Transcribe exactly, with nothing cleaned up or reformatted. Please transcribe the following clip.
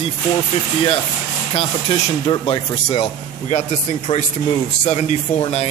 four fifty F competition dirt bike for sale. We got this thing priced to move, seventy-four ninety.